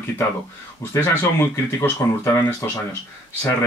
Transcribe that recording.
Quitado. Ustedes han sido muy críticos con Urtaran en estos años. ¿Se